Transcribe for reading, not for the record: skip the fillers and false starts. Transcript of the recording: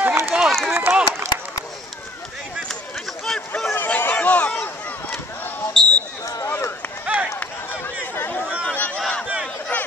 Give me the ball. Give me the ball. Make a play, Make a block.